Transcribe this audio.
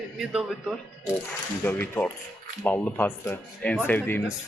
Медовый торт. Of, медовый торт. Ballı pasta. En sevdiğimiz.